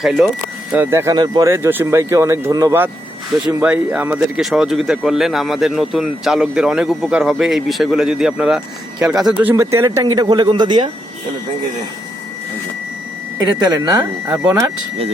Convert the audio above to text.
দেখাইলো। দেখানোর পরে জসিম ভাইকে অনেক ধন্যবাদ। জসিম ভাই আমাদেরকে সহযোগিতা করলেন, আমাদের নতুন চালকদের অনেক উপকার হবে এই বিষয়গুলো যদি আপনারা খেয়াল। আচ্ছা জসিম ভাই, তেলের ট্যাঙ্কিটা খোলে কোনটা দিয়া? এটা তেলের না? আর বনাট?